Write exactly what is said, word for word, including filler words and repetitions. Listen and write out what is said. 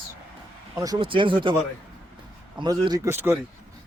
অনেক সময় চেঞ্জ হতে পারে আমরা যদি রিকোয়েস্ট করি।